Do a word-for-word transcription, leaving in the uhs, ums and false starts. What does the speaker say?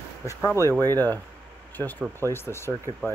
There's probably a way to just replace the circuit by